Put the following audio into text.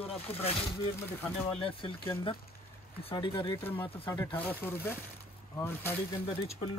और आपको bridal where में दिखाने वाले हैं सिल्क के अंदर। इस साड़ी का रेट है मात्र 1850 रुपये और साड़ी के अंदर रिच पल्लू।